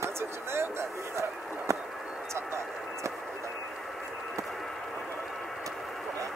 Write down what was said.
I touch a nail then. Tap that. Tap that.